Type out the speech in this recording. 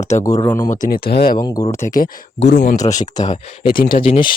গুরুর অনুমতি নিতে হয় এবং গুরুর থেকে গুরু মন্ত্র শিখতে হয়। এই তিনটা জিনিস।